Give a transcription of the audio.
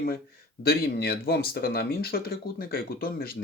Дорівнює двом сторонам іншого трикутника і кутом між ними.